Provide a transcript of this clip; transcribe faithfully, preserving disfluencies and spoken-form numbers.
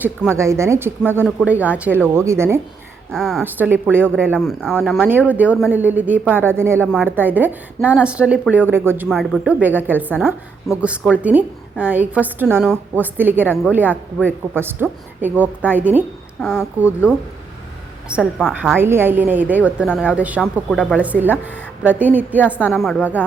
ಚಿಕ್ಕ ಮಗ ಇದ್ದಾನೆ. ಚಿಕ್ಕ ಮಗನೂ ಕೂಡ ಈಗ ಆಚೆ ಎಲ್ಲ ಹೋಗಿದ್ದಾನೆ. ಅಷ್ಟರಲ್ಲಿ ಪುಳಿಯೋಗರೆ ಎಲ್ಲ, ನಮ್ಮ ಮನೆಯವರು ದೇವ್ರ ಮನೇಲಿ ದೀಪ ಆರಾಧನೆ ಎಲ್ಲ ಮಾಡ್ತಾಯಿದ್ರೆ ನಾನು ಅಷ್ಟರಲ್ಲಿ ಪುಳಿಯೋಗರೆ ಗೊಜ್ಜು ಮಾಡಿಬಿಟ್ಟು ಬೇಗ ಕೆಲಸನ ಮುಗಿಸ್ಕೊಳ್ತೀನಿ. ಈಗ ಫಸ್ಟು ನಾನು ಹೊಸ್ತಿಲಿಗೆ ರಂಗೋಲಿ ಹಾಕಬೇಕು ಫಸ್ಟು. ಈಗ ಹೋಗ್ತಾ ಇದ್ದೀನಿ. ಕೂದಲು ಸ್ವಲ್ಪ ಆಯ್ಲಿ ಆಯ್ಲಿನೇ ಇದೆ. ಇವತ್ತು ನಾನು ಯಾವುದೇ ಶಾಂಪು ಕೂಡ ಬಳಸಿಲ್ಲ. ಪ್ರತಿನಿತ್ಯ ಸ್ನಾನ ಮಾಡುವಾಗ.